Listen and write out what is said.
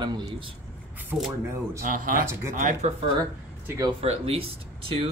Leaves. 4 nodes. Uh-huh. That's a good thing. I prefer to go for at least 2,